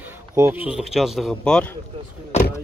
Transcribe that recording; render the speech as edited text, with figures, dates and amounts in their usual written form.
Коопсуздук жаздыгы бар.